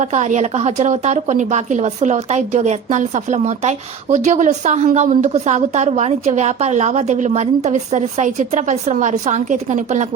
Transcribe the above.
కార్యాలకు హాజరవుతారు. కొన్ని బాకీలు వసూలవుతాయి. ఉద్యోగ యత్నాలు సఫలమవుతాయి. ఉద్యోగులు ఉత్సాహంగా ముందుకు సాగుతారు. వాణిజ్య వ్యాపార లావాదేవీలు మరింత విస్తరిస్తాయి. చిత్ర పరిశ్రమ వారు సాంకేతిక నిపుణులకు